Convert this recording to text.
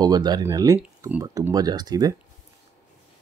ಹೋಗೋ ದಾರಿನಲ್ಲಿ ತುಂಬ ತುಂಬ ಜಾಸ್ತಿ ಇದೆ.